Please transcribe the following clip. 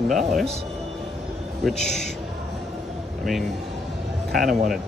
Which, I mean, kind of want to